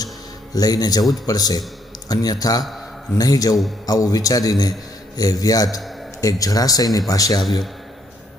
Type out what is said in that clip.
લઈને જવું જ પડશે, અન્યથા નહીં જવું. આવું વિચારીને એ વ્યાધ એક જળાશયની પાસે આવ્યો.